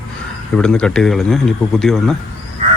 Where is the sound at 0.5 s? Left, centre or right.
Centre.